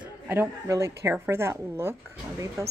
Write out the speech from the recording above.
I don't really care for that look. I'll leave those.